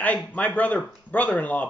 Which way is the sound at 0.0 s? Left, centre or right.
Left.